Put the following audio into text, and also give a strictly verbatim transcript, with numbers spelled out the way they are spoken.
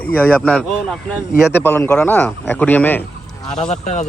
ইয়া- আপনার এখন আপনার ইয়াতে পালন করা না, অ্যাকোরিয়ামে। আট হাজার টাকা।